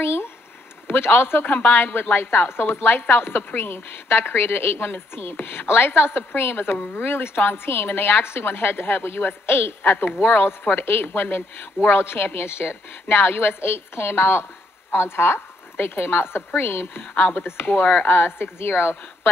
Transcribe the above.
Which also combined with Lights Out. So it was Lights Out Supreme that created an 8 women's team. Lights Out Supreme is a really strong team, and they actually went head-to-head with US 8 at the Worlds for the 8 Women World Championship. Now, US 8 came out on top. They came out supreme with the score 6-0. But